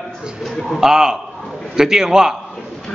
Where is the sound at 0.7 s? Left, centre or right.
Centre.